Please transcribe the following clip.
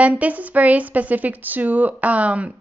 Then this is very specific to